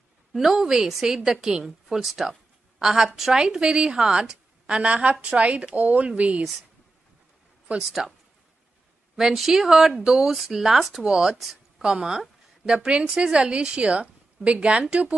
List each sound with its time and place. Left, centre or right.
0.3 s a woman's voice: centre; by 6.4 s right
8.0 s speech: centre
11.1 s a woman's voice: centre